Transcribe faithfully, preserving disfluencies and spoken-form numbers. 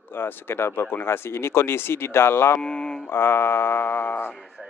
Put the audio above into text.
Uh, sekedar berkomunikasi. Ini kondisi di dalam uh,